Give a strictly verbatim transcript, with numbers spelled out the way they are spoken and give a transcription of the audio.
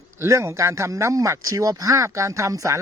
เรื่องของการทำน้ำหมักชีวภาพการทำสาร